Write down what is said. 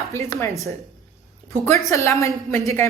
आपलीच माणसं. फुकट सल्ला म्हणजे काय?